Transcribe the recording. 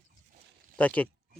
Так як.